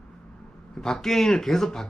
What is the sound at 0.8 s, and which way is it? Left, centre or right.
Speech, centre.